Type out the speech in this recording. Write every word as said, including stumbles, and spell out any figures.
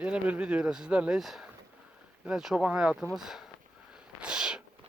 Yeni bir video ile sizlerleyiz. Yine çoban hayatımız.